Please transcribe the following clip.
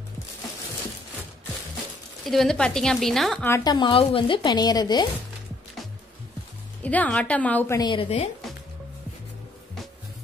இது வந்து பார்த்தீங்க அப்படின்னா ஆட்டா மாவு வந்து பிணையிறது. இது ஆட்டா மாவு பிணையிறது.